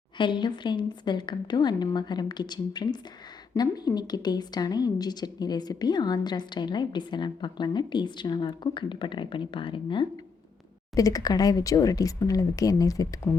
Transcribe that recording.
Hello friends, welcome to Annam Aharam kitchen. Friends, நம்ம இன்றைக்கி டேஸ்ட்டான இஞ்சி சட்னி ரெசிபி ஆந்திரா ஸ்டைலில் எப்படி செய்யலாம்னு பார்க்கலாங்க. டேஸ்ட் நல்லாயிருக்கும், கண்டிப்பாக ட்ரை பண்ணி பாருங்கள். இதுக்கு கடாய் வச்சு ஒரு டீஸ்பூன் அளவுக்கு எண்ணெய் சேர்த்துக்கோங்க.